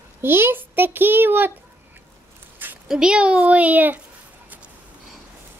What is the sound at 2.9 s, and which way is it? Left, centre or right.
A child's voice, centre.